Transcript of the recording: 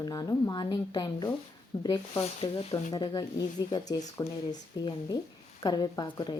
Morning టైంలో బ్రేక్ఫాస్ట్గా తొందరగా ఈజీగా చేసుకునే రెసిపీ అండి కరివేపాకు రైస్.